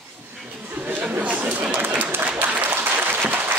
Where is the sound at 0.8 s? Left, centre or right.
Right.